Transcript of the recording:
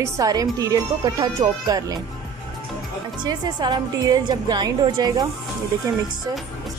इस सारे मटेरियल को इकट्ठा चॉप कर लें। अच्छे से सारा मटेरियल जब ग्राइंड हो जाएगा, ये देखिए मिक्सचर इस